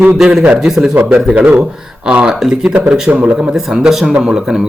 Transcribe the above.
ಈ ಹುದ್ದೆಗಳಿಗೆ ಅರ್ಜಿ ಸಲ್ಲಿಸುವ ಅಭ್ಯರ್ಥಿಗಳು ಲಿಖಿತ ಪರೀಕ್ಷೆಯ ಮೂಲಕ ಮತ್ತೆ ಸಂದರ್ಶನದ ಮೂಲಕ ನಿಮಗೆ.